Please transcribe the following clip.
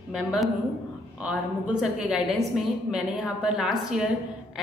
Member हूँ और Mukul sir के गाइडेंस में मैंने यहाँ पर लास्ट ईयर।